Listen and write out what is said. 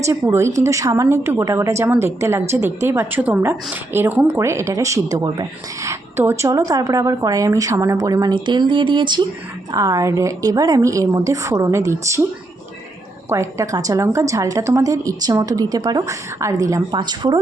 পুরোই, কিন্তু সামান্য একটু গোটা গোটা যেমন দেখতে লাগছে, দেখতেই পাচ্ছ তোমরা, এরকম করে এটাকে সিদ্ধ করবে। তো চলো তারপর আবার কড়াই আমি সামান্য পরিমাণে তেল দিয়ে দিয়েছি। আর এবার আমি এর মধ্যে ফোড়নে দিচ্ছি কয়েকটা কাঁচা লঙ্কা, ঝালটা তোমাদের ইচ্ছে মতো দিতে পারো। আর দিলাম 5 ফোড়ন।